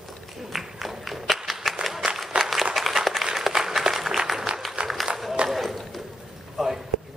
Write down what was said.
All right. Hi.